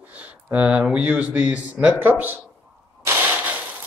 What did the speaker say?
We use these net cups.